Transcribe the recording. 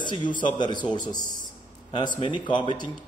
Use of the resources, as many competing